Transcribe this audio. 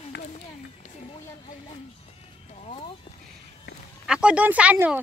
Yan. Sibuyan Island. Oh. Ako doon sa ano,